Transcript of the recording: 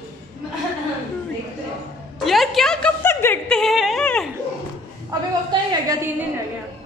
यार क्या कब तक देखते हैं? अभी हफ्ता ही रह गया, 3 दिन रह गया।